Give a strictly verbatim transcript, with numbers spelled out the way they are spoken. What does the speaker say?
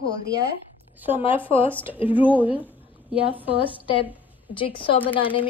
खोल दिया है। सो, हमारा फर्स्ट रूल या first step jigsaw बनाने में।